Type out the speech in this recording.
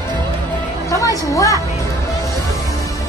Cháu mời chú ạ.